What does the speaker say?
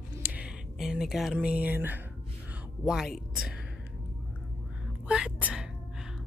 And they got them in white. What?